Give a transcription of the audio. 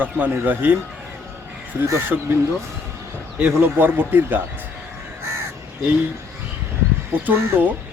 রহমানির রহিম। সুধী দর্শকবৃন্দ, এ হলো বরবটির গাছ। এই প্রচণ্ড